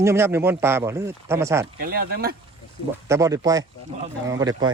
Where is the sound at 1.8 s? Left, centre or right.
Right.